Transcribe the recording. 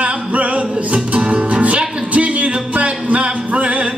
My brothers shall continue to fight my friends.